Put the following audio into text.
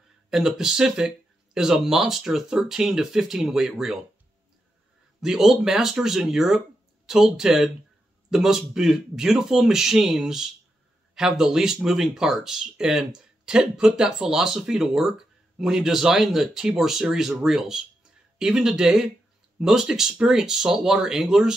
and the Pacific is a monster 13 to 15 weight reel. The old masters in Europe told Ted the most beautiful machines have the least moving parts, and Ted put that philosophy to work when he designed the Tibor series of reels. Even today, most experienced saltwater anglers